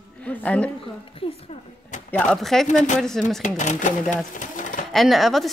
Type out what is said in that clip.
En, ja, op een gegeven moment worden ze misschien dronken, inderdaad. En wat is